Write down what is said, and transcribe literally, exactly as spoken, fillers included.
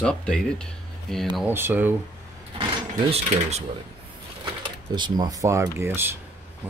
Update it, and also this goes with it. This is my five gas.